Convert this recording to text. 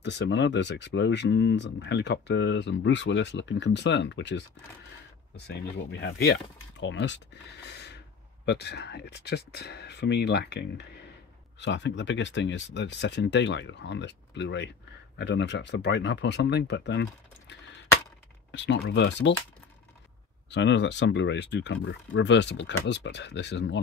Dissimilar. There's explosions and helicopters and Bruce Willis looking concerned, which is the same as what we have here, almost. But it's just, for me, lacking. So I think the biggest thing is that it's set in daylight on this Blu-ray. I don't know if that's the brighten up or something, but then it's not reversible. So I know that some Blu-rays do come with reversible covers, but this isn't one.